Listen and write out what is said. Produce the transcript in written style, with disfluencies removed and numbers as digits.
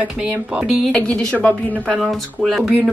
Søke meg inn på. Fordi jeg gidder ikke å bare begynne på en eller annen skole og begynne.